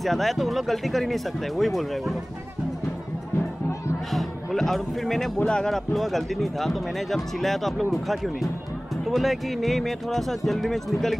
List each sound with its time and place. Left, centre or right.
0.0 s speech: centre
4.1 s speech: centre